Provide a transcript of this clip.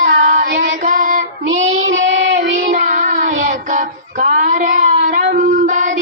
ದಾಯಕ ನೀನೇ ವಿನಾಯಕ, ಕಾರ್ಯಾರಂಭದಿ.